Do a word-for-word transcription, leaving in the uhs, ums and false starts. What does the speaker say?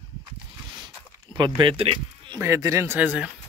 बहुत बेहतरीन बेहतरीन साइज़ है।